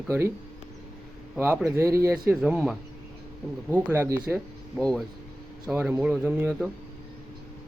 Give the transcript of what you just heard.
કરી. હવે આપણે જઈ રહ્યા છીએ જમવા, કેમ કે ભૂખ લાગી છે બહુ જ. સવારે મોડો જમ્યો હતો.